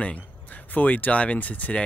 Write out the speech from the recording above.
Before we dive into